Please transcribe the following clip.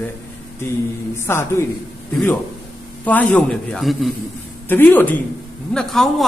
ဒီစာတွေ့တွေတပည့်တော်သွားယုံတယ်ဖေ။တပည့်တော်ဒီနှာခေါင်းဝ